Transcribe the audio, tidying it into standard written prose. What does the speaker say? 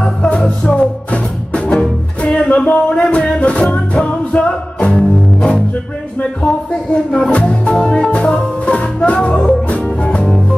Her so. In the morning when the sun comes up, she brings me coffee in my favorite cup. I know.